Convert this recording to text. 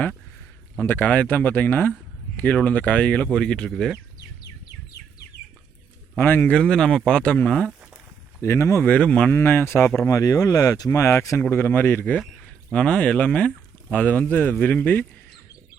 அந்த காயத்தான் பார்த்திங்கன்னா கீழே விழுந்த காய்களை பொறுக்கிட்டு இருக்குது. ஆனால் இங்கேருந்து நம்ம பார்த்தோம்னா என்னமோ வெறும் மண்ணை சாப்பிட்ற மாதிரியோ இல்லை சும்மா ஆக்ஷன் கொடுக்குற மாதிரி இருக்குது. ஆனால் எல்லாமே அதை வந்து விரும்பி.